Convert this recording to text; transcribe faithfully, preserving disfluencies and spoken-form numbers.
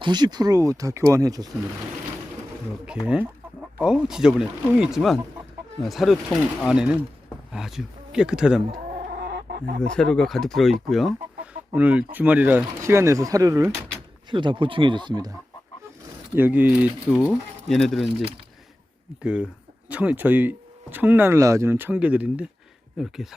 구십 퍼센트 다 교환해 줬습니다. 이렇게 어우 지저분해. 똥이 있지만 사료통 안에는 아주 깨끗하답니다. 이거 사료가 가득 들어 있고요. 오늘 주말이라 시간 내서 사료를 새로 다 보충해 줬습니다. 여기도 얘네들은 이제 그 청, 저희 청란을 낳아주는 청개들인데 이렇게.